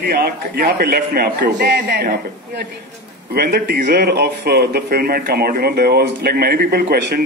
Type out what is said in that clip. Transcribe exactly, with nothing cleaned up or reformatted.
की आंख यहाँ पे लेफ्ट में आपके ऊपर यहाँ पे When the teaser of uh, the film had come out, you know, there was like many people questioned.